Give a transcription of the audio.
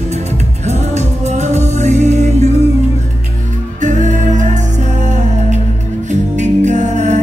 Oh, rindu terasa di kala.